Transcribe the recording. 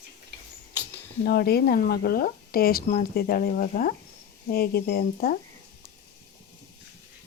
ನೋಡಿ, ನನ್ನ ಮಗಳು ಟೇಸ್ಟ್ ಮಾಡ್ತಿದ್ದಾಳೆ ಇವಾಗ ಹೇಗಿದೆ ಅಂತ.